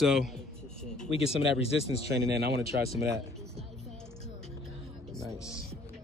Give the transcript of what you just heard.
So we get some of that resistance training in. I want to try some of that. Nice.